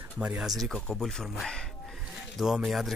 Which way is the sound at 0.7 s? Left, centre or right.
Centre.